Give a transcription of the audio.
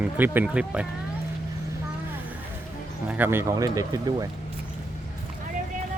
คลิปเป็นคลิปไป นะครับมีของเล่นเด็กขึ้นด้วย